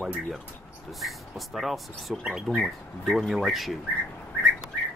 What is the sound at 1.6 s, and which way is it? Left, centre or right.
Speech, centre.